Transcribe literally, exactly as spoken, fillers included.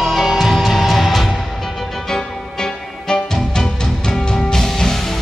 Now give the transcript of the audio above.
(no speech)